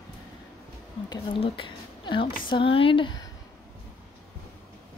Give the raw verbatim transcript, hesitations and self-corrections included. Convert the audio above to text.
I'll get a look outside.